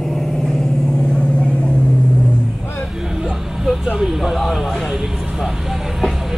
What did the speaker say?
Don't tell me you got Ireland now, you think it's a pub.